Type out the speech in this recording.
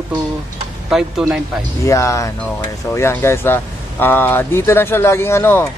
5295. Yan, okay. So yan guys, dito lang siya laging ano,